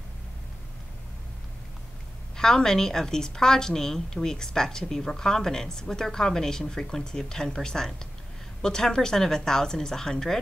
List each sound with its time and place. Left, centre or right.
2.3 s a woman's voice: centre